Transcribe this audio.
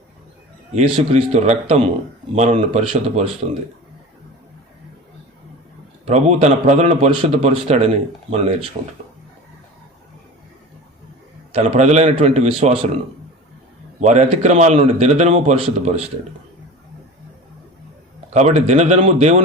యేసుక్రీస్తు రక్తము మనల్ని పరిశుద్ధపరుస్తుంది. ప్రభు తన ప్రజలను పరిశుద్ధపరుస్తాడని మనం నేర్చుకుంటున్నాం. తన ప్రజలైనటువంటి విశ్వాసులను వారి అతిక్రమాల నుండి దినదినము పరిశుద్ధపరుస్తాడు. కాబట్టి దినదినము దేవుని